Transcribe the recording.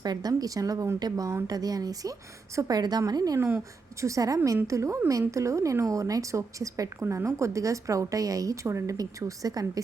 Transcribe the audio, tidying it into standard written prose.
పెడదాం, కిచెన్లో ఉంటే బాగుంటుంది అనేసి. సో పెడదామని నేను చూసారా మెంతులు నేను over night soak చేసి పెట్టుకున్నాను. కొద్దిగా స్ప్రౌట్ అయ్యాయి చూడండి, మీకు చూస్తే కనిపిస్తుంది.